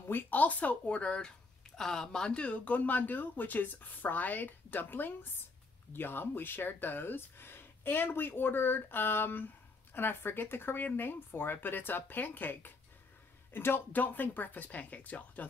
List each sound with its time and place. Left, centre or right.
0.1 s speech: left
1.8 s speech: centre; by 15.4 s left